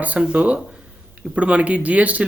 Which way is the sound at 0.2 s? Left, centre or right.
Right.